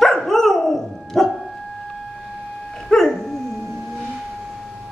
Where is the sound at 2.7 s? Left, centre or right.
Centre.